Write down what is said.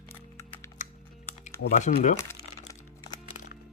맛있는데요?